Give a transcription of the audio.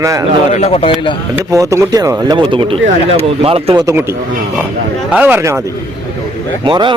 ഇത് പോത്തുംകുട്ടിയാണോ? നല്ല പോത്തുംകുട്ടി, വളത്ത് പോത്തുംകുട്ടി. അത് പറഞ്ഞാൽ മതി. മുറ.